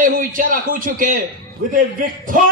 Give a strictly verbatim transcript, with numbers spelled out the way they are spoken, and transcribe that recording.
હું ઈચ્છા રાખું છું કે with a victorious.